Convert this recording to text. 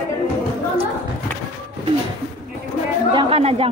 Diyan ka na, diyan.